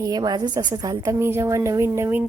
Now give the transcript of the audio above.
आहे, माझंच असं झालं. तर मी जेव्हा नवीन नवीन.